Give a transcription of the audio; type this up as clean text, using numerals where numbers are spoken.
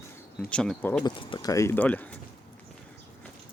Нічого не поробити, така її доля.